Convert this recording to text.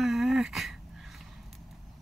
Heck?